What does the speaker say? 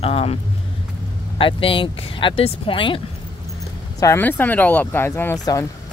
I think at this point, sorry, I'm going to sum it all up, guys. I'm almost done.